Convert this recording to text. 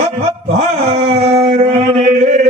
Har.